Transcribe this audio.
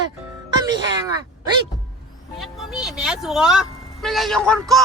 มันมีแหงว่ะเฮ้ย เม็ดบ่มีแหม่สัว ไม่เลยยงคนโก้